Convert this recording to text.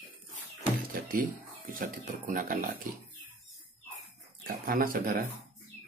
Ya, jadi bisa dipergunakan lagi. Gak panas saudara.